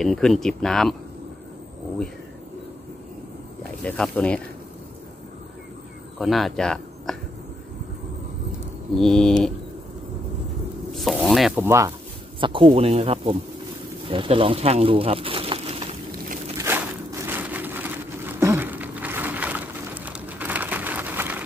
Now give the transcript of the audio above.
ห็นขึ้นจิบน้ำ โอ้ย ใหญ่เลยครับตัวนี้ ก็น่าจะ มี สองแน่ผมว่าสักคู่หนึ่งนะครับผม เดี๋ยวจะลองชั่งดูครับ